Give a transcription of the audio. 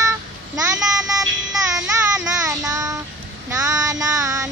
ना ना ना ना ना ना ना ना।